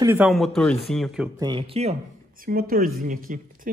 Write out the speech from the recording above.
Utilizar um motorzinho que eu tenho aqui, ó. Esse motorzinho aqui.